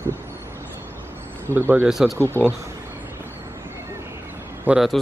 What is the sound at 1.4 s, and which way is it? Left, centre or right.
Speech, right.